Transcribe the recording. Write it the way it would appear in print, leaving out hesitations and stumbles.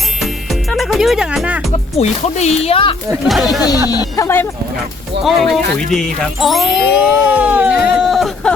ทำไมเขายืดอย่างนั้นน่ะ ก็ปุ๋ยเขาดีอะ ทำไม โอ้ ปุ๋ยดีครับ โอ้